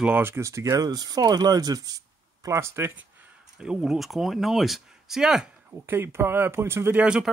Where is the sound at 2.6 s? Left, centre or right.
Right.